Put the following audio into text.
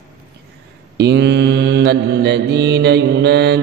إن الذين ينادونك.